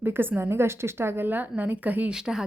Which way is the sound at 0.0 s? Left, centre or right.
Right.